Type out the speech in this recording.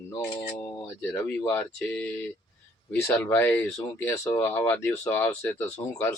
નો આજે રવિવાર છે. વિશાલભાઈ, શું કહેશો? આવા દિવસો આવશે તો શું કરશો?